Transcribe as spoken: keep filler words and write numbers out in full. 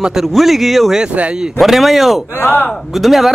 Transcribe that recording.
Samatar weligiiyow heesaaye. War nimanyahow, gudoomiyaha.